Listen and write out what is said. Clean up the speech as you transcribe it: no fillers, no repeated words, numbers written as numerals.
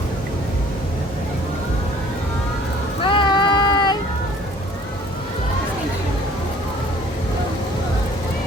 Bye!